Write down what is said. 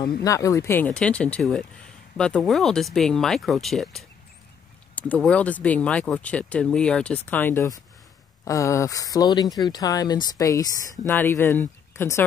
Not really paying attention to it. But the world is being microchipped. The world is being microchipped, and we are just kind of floating through time and space, not even concerned.